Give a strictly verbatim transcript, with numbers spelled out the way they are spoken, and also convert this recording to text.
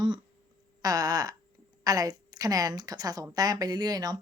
เอ่อ อะไรคะแนนสะสมแต้มไปเรื่อยๆเนาะ